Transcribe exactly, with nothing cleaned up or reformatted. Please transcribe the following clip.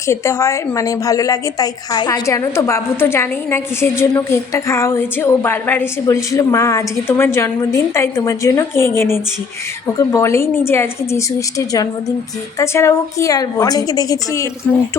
খেতে হয়, মানে ভালো লাগে তাই খাই। আর জানো তো, বাবু তো জানেই না কিসের জন্য কেকটা খাওয়া হয়েছে। ও বারবার এসে বলছিল, মা আজকে তোমার জন্মদিন, তাই তোমার জন্য কেক এনেছি। ওকে বলেই নি যে আজকে যীশু খ্রিস্টের জন্মদিন কি। তাছাড়া ও কি আর বোঝে। অনেকে দেখেছি।